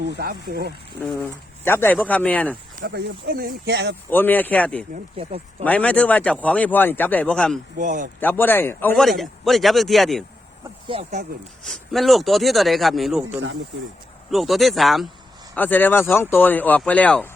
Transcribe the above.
สามตัว เออจับได้บ่ครับแม่น่ะ แล้วไปเอ้ยมันแค่ครับ โอ้แม่แค่ติ เหมือนแค่ตัว หมายถึงว่าจับของให้พ่อนี่จับได้บ่ครับ บัวครับ จับบ่ได้เอาบ่ได้จับจักเที่ยติ มันแค่ครับเลย แม่นลูกตัวที่ตัวใดครับนี่ลูกตัว สามตัวนี้ ลูกตัวที่สามเอาแสดงว่าสองตัวนี่ออกไปแล้ว